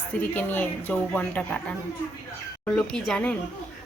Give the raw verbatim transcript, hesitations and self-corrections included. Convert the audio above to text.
স্ত্রীকে নিয়ে যৌবনটা কাটানো। হলো কি জানেন?